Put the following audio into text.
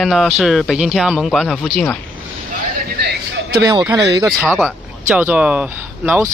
呢是北京天安门广场附近啊，这边我看到有一个茶馆，叫做老。